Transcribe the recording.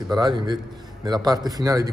Bravi invece nella parte finale di